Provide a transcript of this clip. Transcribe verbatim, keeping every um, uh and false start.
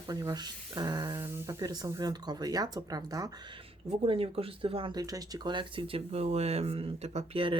Ponieważ e, papiery są wyjątkowe. Ja co prawda w ogóle nie wykorzystywałam tej części kolekcji, gdzie były mm, te papiery.